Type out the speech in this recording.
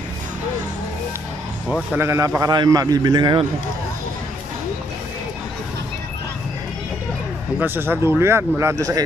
Oh, talaga napakaraming mabibili ngayon. Hanggang sa dulo yan, mula doon sa